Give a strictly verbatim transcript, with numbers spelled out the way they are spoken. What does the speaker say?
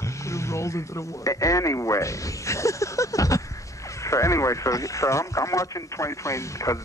It rolls into the water. Anyway. So anyway, so so I'm I'm watching twenty twenty because.